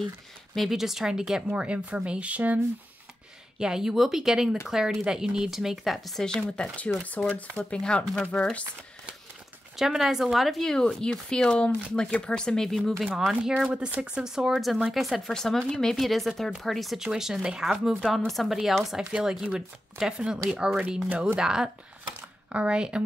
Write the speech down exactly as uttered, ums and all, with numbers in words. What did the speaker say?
Maybe just trying to get more information. Yeah, you will be getting the clarity that you need to make that decision with that Two of Swords flipping out in reverse. Geminis, a lot of you, you feel like your person may be moving on here with the Six of Swords. And like I said, for some of you, maybe it is a third party situation and they have moved on with somebody else. I feel like you would definitely already know that. All right. And